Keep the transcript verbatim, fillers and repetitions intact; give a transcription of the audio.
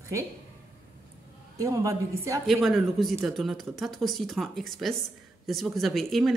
Prêt. Et on va déguster après. Et voilà le résultat de notre tarte au citron express. J'espère que vous avez aimé.